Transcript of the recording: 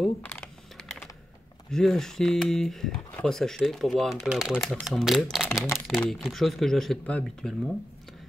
J'ai acheté 3 sachets pour voir un peu à quoi ça ressemblait. Bon, c'est quelque chose que j'achète pas habituellement.